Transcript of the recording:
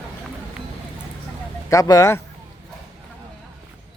กลับเหรอ?